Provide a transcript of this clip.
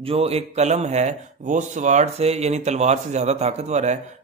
जो एक कलम है वो स्वार्ड से यानी तलवार से ज़्यादा ताकतवर है।